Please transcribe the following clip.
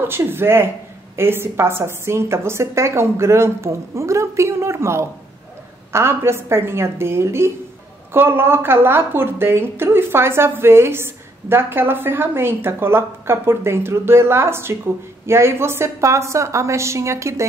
Não tiver esse passa-cinta, você pega um grampo, um grampinho normal, abre as perninhas dele, coloca lá por dentro e faz a vez daquela ferramenta, coloca por dentro do elástico e aí você passa a mechinha aqui dentro.